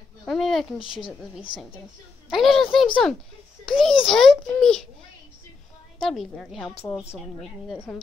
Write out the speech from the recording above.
Or maybe I can just choose it to be the same thing. I need a theme song! Please help me! That'd be very helpful if someone made me that.